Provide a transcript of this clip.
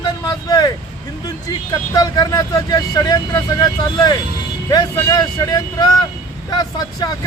माजलंय, हिंदूंची कत्तल करण्याचं जे षडयंत्र सगळं चाललंय, हे सगळं षडयंत्र त्या 711.